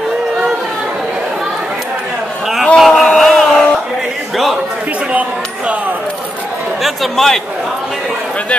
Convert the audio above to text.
Oh! Go! Kiss him off. That's a mic. Right there.